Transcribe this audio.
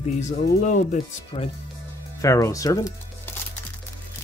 These a little bit spread. Pharaoh Servant.